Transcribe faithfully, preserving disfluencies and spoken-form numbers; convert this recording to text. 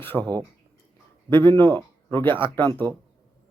সহ বিভিন্ন রোগে আক্রান্ত।